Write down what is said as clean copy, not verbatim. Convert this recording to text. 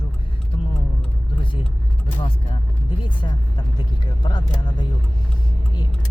Тому, друзі, будь ласка, дивіться, там декілька порад я надаю. І